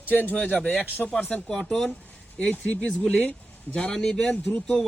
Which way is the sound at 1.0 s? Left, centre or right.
Centre.